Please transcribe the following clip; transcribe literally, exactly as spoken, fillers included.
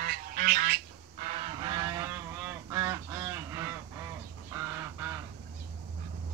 (no speech)